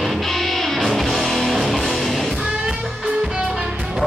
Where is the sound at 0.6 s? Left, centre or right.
Centre.